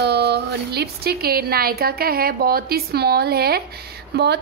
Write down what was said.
Lipstick है, नायका का है, बहुत ही स्मॉल है, बहुत।